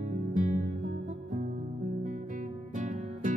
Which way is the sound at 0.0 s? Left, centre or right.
Right.